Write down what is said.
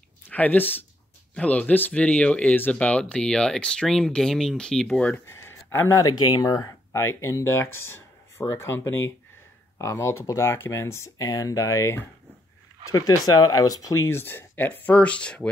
Hi, hello, this video is about the Xtreme Gaming Keyboard. I'm not a gamer. I index for a company, multiple documents, and I took this out. I was pleased at first.